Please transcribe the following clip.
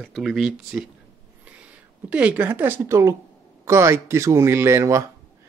Tuli vitsi. Mutta eiköhän tässä nyt ollut kaikki suunnilleen vaan.